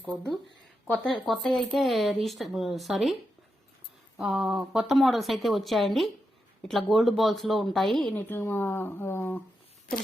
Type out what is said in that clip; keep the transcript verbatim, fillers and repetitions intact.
చేసుకోవద్దు. కొత్త కొత్త అయితే రిజిస్టర్, సారీ, కొత్త మోడల్స్ అయితే వచ్చాయండి. ఇట్లా గోల్డ్ బాల్స్లో ఉంటాయి.